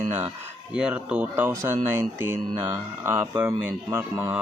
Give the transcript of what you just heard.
Na year 2019 na upper mint mark, mga.